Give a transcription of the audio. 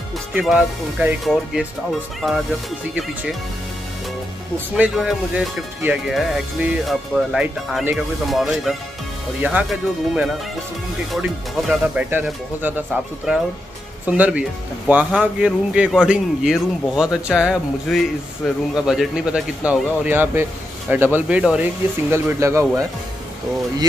उसके बाद उनका एक और गेस्ट हाउस था जस्ट उसी के पीछे, तो उसमें जो है मुझे शिफ्ट किया गया है। एक्चुअली अब लाइट आने का कोई संभावना नहीं था। और यहाँ का जो रूम है ना, उस रूम के अकॉर्डिंग बहुत ज़्यादा बेटर है, बहुत ज़्यादा साफ़ सुथरा है और सुंदर भी है। वहाँ के रूम के अकॉर्डिंग ये रूम बहुत अच्छा है। अब मुझे इस रूम का बजट नहीं पता कितना होगा। और यहाँ पे डबल बेड और एक ये सिंगल बेड लगा हुआ है। तो ये।